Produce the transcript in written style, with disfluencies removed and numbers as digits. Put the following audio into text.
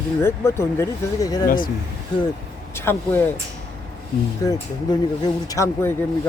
왜 뭐 돈들이 있어서 계시나. 맞습니다. 그 창고에 그 그러니까 그 우리 창고에.